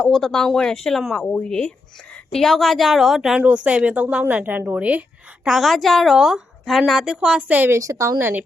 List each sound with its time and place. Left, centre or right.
0.1 s a woman's voice: centre
5.5 s a woman's voice: centre; by 7.7 s right
7.7 s a woman's voice: right
8.2 s a woman's voice: right